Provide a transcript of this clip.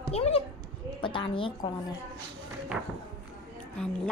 ये मुझे पता नहीं है कौन है। एंड।